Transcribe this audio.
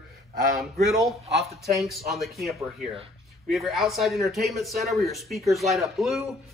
griddle off the tanks on the camper here. We have your outside entertainment center where your speakers light up blue.